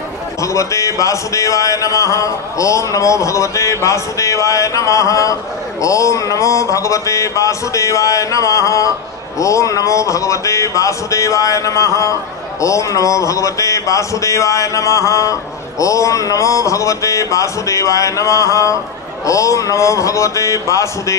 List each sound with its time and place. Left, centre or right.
0.4 s speech: left